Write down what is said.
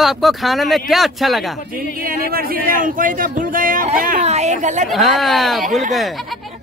आपको खाना में क्या अच्छा लगा? जिनकी एनिवर्सरी है उनको ही तो भूल गए आप क्या? हाँ, ये गलत। हाँ, भूल गए।